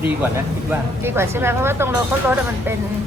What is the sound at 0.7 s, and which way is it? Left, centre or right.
Speech, centre.